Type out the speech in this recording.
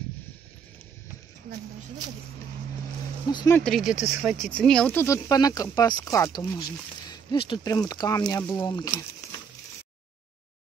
Ну смотри, где ты схватиться. Не, вот тут вот по скату можно. Видишь, тут прям вот камни, обломки.